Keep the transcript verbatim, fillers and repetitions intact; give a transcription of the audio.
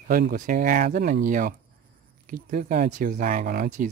Hơn của xe ga rất là nhiều. Kích thước uh, chiều dài của nó chỉ.